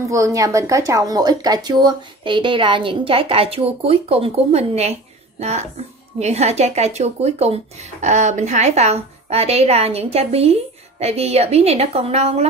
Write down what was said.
Vườn nhà mình có trồng một ít cà chua, thì đây là những trái cà chua cuối cùng của mình nè. Đó, những trái cà chua cuối cùng mình hái vào. Và đây là những trái bí, tại vì bí này nó còn non lắm.